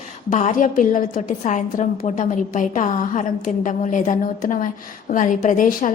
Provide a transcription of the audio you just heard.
భార్య పిల్లలతోటి సాయంత్రం పూట మరి బయట ఆహారం తినడము లేదా నూతన మరి ప్రదేశాలు.